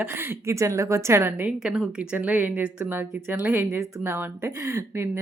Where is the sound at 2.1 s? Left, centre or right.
Right.